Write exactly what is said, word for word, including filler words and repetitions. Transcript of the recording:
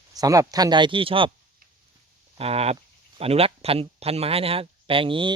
สำหรับท่านใดที่ชอบ อาอนุรักษ์พันธุ์พันไม้นะฮะแปลงนี้